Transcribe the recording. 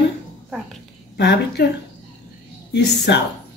Páprica e sal.